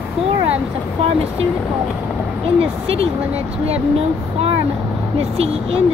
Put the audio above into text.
Forums of pharmaceuticals in the city limits. We have no pharmacy in the